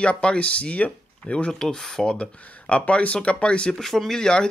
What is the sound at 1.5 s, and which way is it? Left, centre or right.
Speech, centre.